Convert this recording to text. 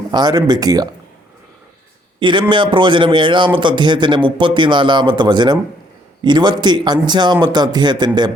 ആരംഭിക്കുക. യിരെമ്യാ പ്രവചനം 7-ാമത്തെ അധ്യായത്തിന്റെ 34-ാമത്തെ വചനം, 25-ാമത്തെ അധ്യായത്തിന്റെ